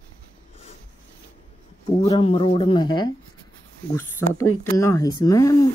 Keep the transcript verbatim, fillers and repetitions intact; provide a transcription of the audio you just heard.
पूरा मरोड़ में है, गुस्सा तो इतना है इसमें।